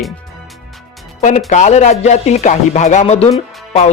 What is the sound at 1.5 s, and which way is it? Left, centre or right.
Speech, left.